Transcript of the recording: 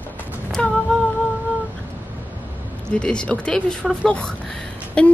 Tadaa! Dit is ook tevens voor de vlog. Een